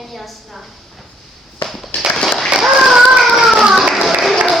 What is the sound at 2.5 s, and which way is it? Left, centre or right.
Child singing, centre.